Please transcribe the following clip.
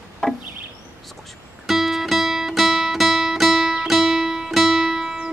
少し。